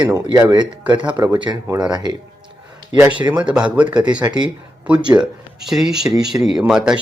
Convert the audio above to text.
9 या वेळेत कथा प्रवचन होणार आहे. या श्रीमद भागवत कथेसाठी पूज्य श्री श्री श्री माता.